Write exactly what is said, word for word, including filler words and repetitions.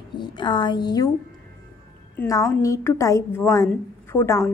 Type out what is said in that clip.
Uh, you now need to type one for download.